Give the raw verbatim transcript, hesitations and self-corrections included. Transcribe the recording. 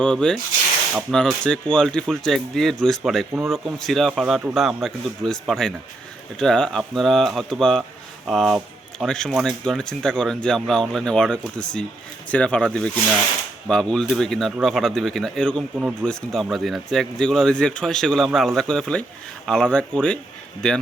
ভাবে আপনার হচ্ছে quality full check দিয়ে ড্রেস পাঠাই। কোনো রকম ছিঁড়া ফাড়া টোটা আমরা কিন্তু ড্রেস পাঠাই না। এটা আপনারা হয়তোবা অনেক সময় অনেক ধরনের চিন্তা করেন যে আমরা অনলাইনে অর্ডার করতেছি, ছেঁড়া ফাড়া দিবে কিনা বা ভুল দেবে কিনা, টোড়া ফাড়া দেবে কিনা, এরকম কোনো ড্রেস কিন্তু আমরা দিই না। চেক যেগুলো রিজেক্ট হয় সেগুলো আমরা আলাদা করে ফেলাই, আলাদা করে দেন।